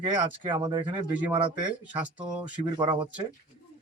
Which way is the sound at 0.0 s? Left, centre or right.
Centre.